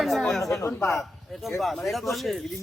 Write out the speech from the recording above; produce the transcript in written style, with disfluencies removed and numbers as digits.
এখন বাদ। এখন বাদ, এটা তো শেষ।